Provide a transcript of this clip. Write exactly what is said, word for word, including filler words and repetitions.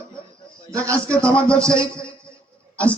দেখ, আজকে তামাক ব্যবসায়ী।